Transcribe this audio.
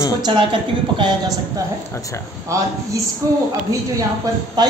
इसको चढ़ा करके भी पकाया जा सकता है। अच्छा। और इसको अभी जो यहाँ पर।